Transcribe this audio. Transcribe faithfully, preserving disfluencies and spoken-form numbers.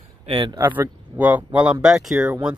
And I well, while I'm back here, one